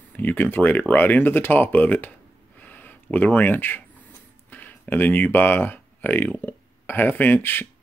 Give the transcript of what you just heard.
You can thread it right into the top of it with a wrench, and then you buy a half inch.